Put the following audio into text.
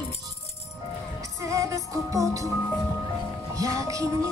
Chcę bez kłopotów, jak inni.